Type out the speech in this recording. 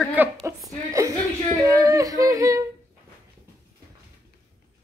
Circles. Let me show you how to do.